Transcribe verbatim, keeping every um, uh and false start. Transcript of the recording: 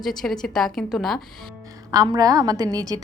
যে ছেড়েছি তা কিন্তু না, আমরা আমাদের নিজেদের।